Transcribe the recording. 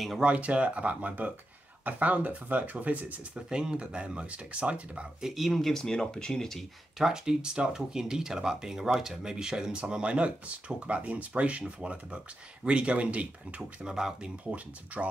A writer, about my book. I found that for virtual visits, it's the thing that they're most excited about. It even gives me an opportunity to actually start talking in detail about being a writer, maybe show them some of my notes, talk about the inspiration for one of the books, really go in deep and talk to them about the importance of